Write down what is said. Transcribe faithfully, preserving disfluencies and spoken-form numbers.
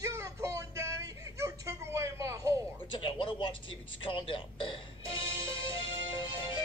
Unicorn, Daddy! You took away my horn! Jeffy, I want to watch T V. Just calm down.